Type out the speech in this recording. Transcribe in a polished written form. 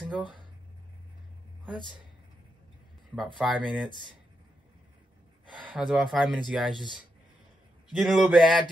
Single? What? About 5 minutes. That was about 5 minutes, you guys. Just getting a little bit active.